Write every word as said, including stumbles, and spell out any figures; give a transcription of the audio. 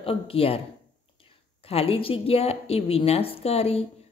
અગિયાર. ખાલી જગ્યા એ વિનાશકારી.